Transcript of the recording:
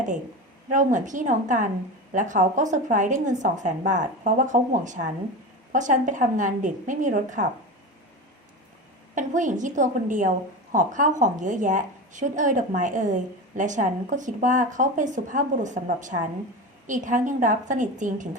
เด็ก เราเหมือนพี่น้องกัน และเขาก็เซอร์ไพรส์ด้วยเงิน200,000 บาท เพราะว่าเขาห่วงฉัน เพราะฉันไปทำงานดึกไม่มีรถขับ เป็นผู้หญิงที่ตัวคนเดียว หอบข้าวของเยอะแยะ ชุดเอยดอกไม้เอย และฉันก็คิดว่าเขาเป็นสุภาพบุรุษสำหรับฉัน อีกทั้งยังรับสนิทจริงถึง